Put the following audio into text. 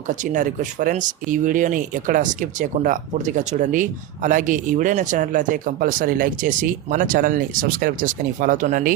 ఒక చిన్న request friends, ఈ వీడియోని ఎక్కడ స్కిప్ చేయకుండా పూర్తిగా చూడండి. అలాగే ఈ వీడియో నచ్చినట్లయితే కంపల్సరీ లైక్ చేసి మన ఛానల్ని సబ్స్క్రైబ్ చేసుకుని ఫాలో అవుతుండండి.